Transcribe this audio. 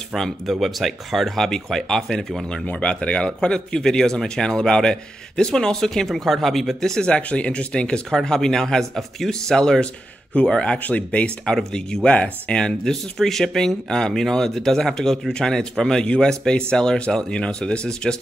From the website Cardhobby quite often. If you want to learn more about that, I got quite a few videos on my channel about it. This one also came from Cardhobby, but this is actually interesting because Cardhobby now has a few sellers who are actually based out of the US, and this is free shipping. You know, it doesn't have to go through China. It's from a US-based seller, so, you know, so this is just